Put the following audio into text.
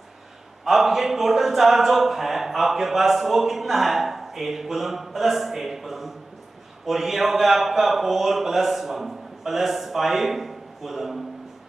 अब ये total charge जो है आपके पास वो कितना है, 8 coulomb plus 8 coulomb, और ये हो गया आपका 4 plus 1 plus 5 coulomb.